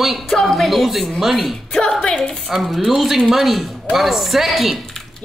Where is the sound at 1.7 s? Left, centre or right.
Centre.